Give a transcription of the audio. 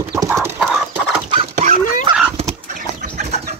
Mama.